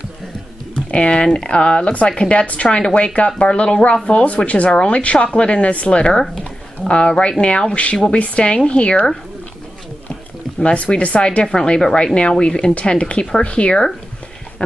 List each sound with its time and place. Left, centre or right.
0.7 s speech: left
2.8 s speech: left
6.2 s a sound: centre
6.9 s speech: left
10.6 s speech: left